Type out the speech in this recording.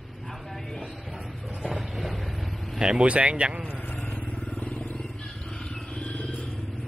Hẹn buổi sáng vắng.